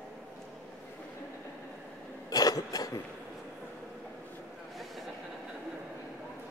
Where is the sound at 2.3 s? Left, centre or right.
Left.